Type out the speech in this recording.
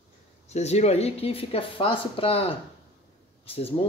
Vocês viram aí que fica fácil para vocês